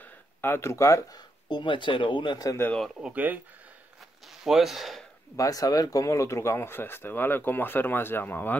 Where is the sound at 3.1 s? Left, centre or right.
Right.